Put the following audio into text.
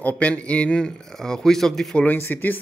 Open in which of the following cities?